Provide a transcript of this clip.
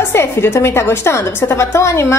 Você, filho, também tá gostando? Você tava tão animado.